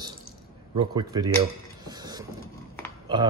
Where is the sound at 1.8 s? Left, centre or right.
Centre.